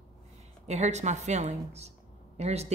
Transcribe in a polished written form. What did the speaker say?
It hurts my feelings. It hurts.